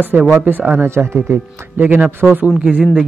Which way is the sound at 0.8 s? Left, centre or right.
Right.